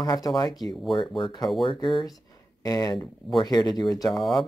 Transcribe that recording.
Have to like you. We're coworkers and we're here to do a job.